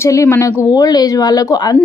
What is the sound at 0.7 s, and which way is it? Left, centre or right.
A woman's voice, left.